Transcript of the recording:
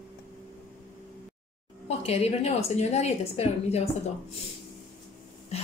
Ok, riprendiamo il segno dell'Ariete, spero che mi sia passato.